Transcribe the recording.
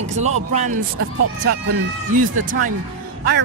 Because a lot of brands have popped up and used the time. I